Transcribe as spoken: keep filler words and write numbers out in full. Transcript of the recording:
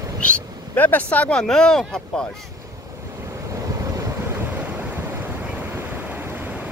Bebe essa água não, rapaz.